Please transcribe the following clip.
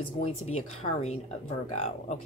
Is going to be occurring, Virgo.